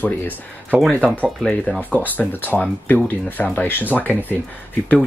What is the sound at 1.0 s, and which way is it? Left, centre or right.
Speech, centre.